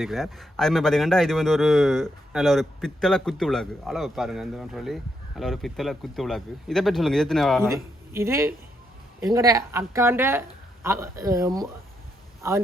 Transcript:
இருக்கிறார். அதே மாதிரி பார்த்தீங்கன்னா இது வந்து ஒரு நல்ல ஒரு பித்தளை குத்து விளக்கு. அளவு பாருங்க, அந்த சொல்லி நல்ல ஒரு பித்தளை குத்து விளக்கு. இதை பற்றி சொல்லுங்கள், எத்தனை? இது எங்களோட அக்காண்ட அவன்.